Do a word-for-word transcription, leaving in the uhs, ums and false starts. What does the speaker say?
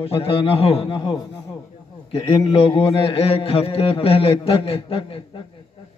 पता न हो कि इन लोगों ने एक हफ्ते पहले तक।